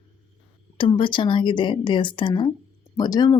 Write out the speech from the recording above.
ತುಂಬ ಚೆನ್ನಾಗಿದೆ ದೇವಸ್ಥಾನ. ಮದುವೆ.